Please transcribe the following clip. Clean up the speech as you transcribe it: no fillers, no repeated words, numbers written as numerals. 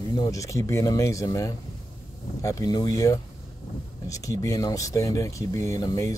Just keep being amazing, man. Happy New Year. And just keep being outstanding, keep being amazing.